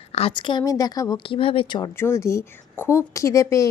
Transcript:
আজকে আমি দেখাবো কিভাবে চটজলদি খুব খিদে পেয়ে।